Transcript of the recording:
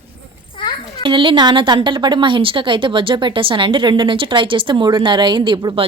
Finally నాన్న తంటలు పడి మా హిన్ష్కకి అయితే బొజ్జ పెట్టేశానండి. 2 నుంచి ట్రై చేస్తే 3:30 అయింది. ఇప్పుడు.